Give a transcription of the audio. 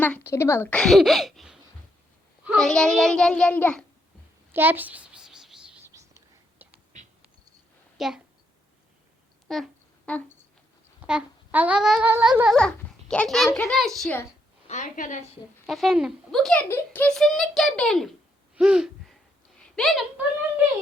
Kedi balık. Gel gel gel gel gel gel. Gel pis pis pis pis pis pis. Gel. Al al. Al al al al al al al. Gel gel. Arkadaşlar. Arkadaşlar. Efendim. Bu kedi kesinlikle benim. Benim, bunun değil.